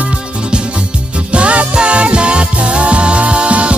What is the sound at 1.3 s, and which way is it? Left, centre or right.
Music, right.